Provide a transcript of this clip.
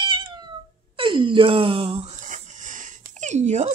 Hello. Hello.